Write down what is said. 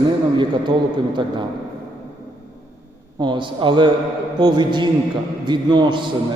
Є католиком і так далі. Ось, але поведінка, відносини.